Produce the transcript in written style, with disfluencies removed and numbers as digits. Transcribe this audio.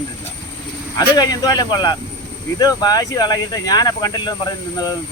അത് കഴിഞ്ഞ് എന്തുവായാലും കൊള്ളാം, ഇത് വാശി ഇളകിയിട്ട് ഞാനപ്പോൾ കണ്ടില്ലെന്ന് പറഞ്ഞ് നിന്ന്.